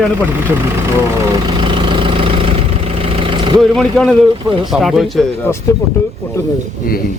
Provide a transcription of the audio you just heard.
പഠിപ്പിച്ചത്. ഇത് 1 മണിക്കാണ് ഇത് സ്റ്റാർട്ടിങ് ഫസ്റ്റ് പൊട്ടുന്നത്.